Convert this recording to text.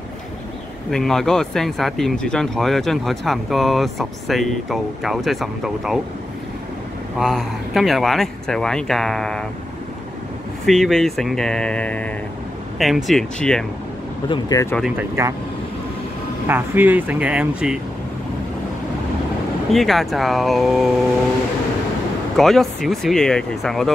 另外嗰個 sensor 掂住張台咧，張台差唔多14.9度，即係15度到。哇！今日玩呢就係玩呢架 Free Racing 嘅 MG 定 GM，我都唔記得咗點，突然間。啊，Free Racing 嘅 MG，依架就改咗少少嘢嘅，其實我都。